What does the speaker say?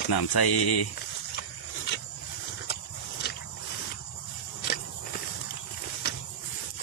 น้ำใส่